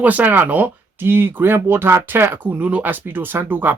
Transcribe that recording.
West Ham ကနော်ဒီ Graham Potter ထက်အခု Nuno Espirito Santo က